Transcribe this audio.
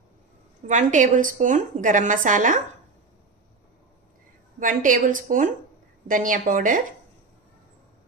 1 tablespoon garam masala, 1 tablespoon dhaniya powder.